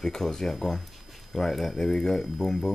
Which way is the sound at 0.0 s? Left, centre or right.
Centre.